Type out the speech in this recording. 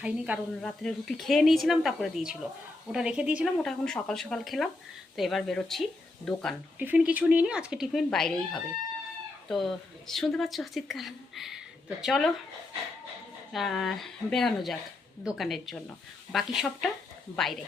খাইনি, কারণ রাত্রে রুটি খেয়ে নিয়েছিলাম, তারপরে দিয়েছিল, ওটা রেখে দিয়েছিলাম, ওটা এখন সকাল সকাল খেলাম। তো এবার বেরোচ্ছি দোকান, টিফিন কিছু নিইনি, আজকে টিফিন বাইরেই হবে। তো শুনতে পাচ্ছ চিৎকার? তো চলো বেরানো যাক দোকানের জন্য, বাকি সবটা বাইরে।